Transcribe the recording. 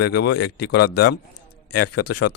বের করবো। একটি কলার দাম 117।